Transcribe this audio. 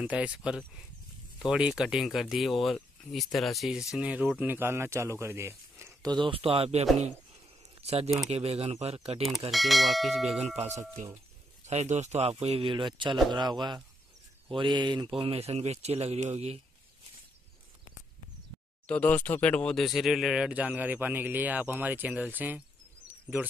इस पर थोड़ी कटिंग कर दी और इस तरह से इसने रूट निकालना चालू कर दिया। तो दोस्तों आप भी अपनी सर्दियों के बैगन पर कटिंग करके वापस बैगन पा सकते हो। शायद दोस्तों आपको ये वीडियो अच्छा लग रहा होगा और ये इन्फॉर्मेशन भी अच्छी लग रही होगी। तो दोस्तों पेड़ पौधे से रिलेटेड जानकारी पाने के लिए आप हमारे चैनल से जुड़।